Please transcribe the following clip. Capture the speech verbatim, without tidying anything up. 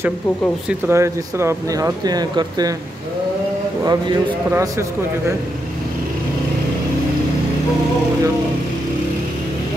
Shampoo का उसी तरह है जिस तरह आप नहाते हैं करते हैं। तो अब ये उस प्रोसेस को जो है।